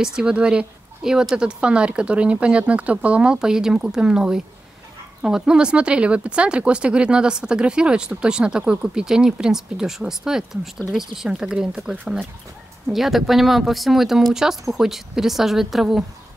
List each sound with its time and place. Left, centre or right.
0.0 s speech: centre
12.9 s speech: centre